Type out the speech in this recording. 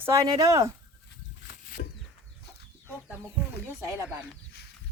ซอยในเด้อ พวกตำบักหุ่งอยู่ไสละบัด